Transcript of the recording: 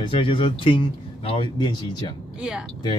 所以就是听，然后练习讲。 Iya. 对。